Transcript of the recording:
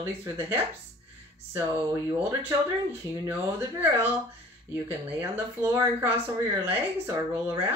Through the hips. So you older children, you know the drill. You can lay on the floor and cross over your legs or roll around.